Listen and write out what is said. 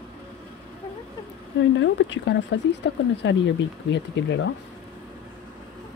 I know, but you got a fuzzy stuck on the side of your beak. We had to get it off.